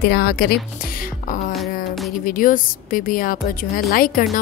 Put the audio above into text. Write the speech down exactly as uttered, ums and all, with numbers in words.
रहा करें और मेरी वीडियोस पे भी आप जो है लाइक करना।